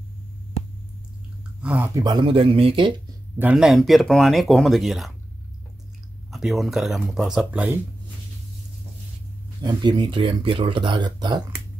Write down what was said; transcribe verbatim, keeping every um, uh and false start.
ආ අපි බලමු දැන් මේකේ ගන්න ඇම්පියර් ප්‍රමාණය කොහොමද කියලා. අපි ඕන් කරගමු power supply. Ampere මීටරේ ampere වලට දාගත්තා.